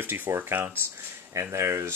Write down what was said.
54 counts, and there's